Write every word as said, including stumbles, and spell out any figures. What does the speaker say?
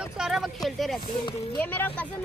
लोग सारा वक्त खेलते रहते हैं। ये मेरा कज़न।